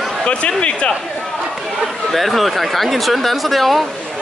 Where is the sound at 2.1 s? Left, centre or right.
Centre.